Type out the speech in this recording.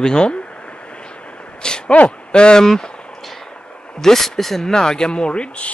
Moving on. Oh, this is a Naga Morich.